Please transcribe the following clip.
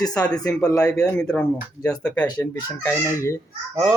साधी simple life आहे मित्रांनो, जास्त फॅशन बिशन काही नाही आहे.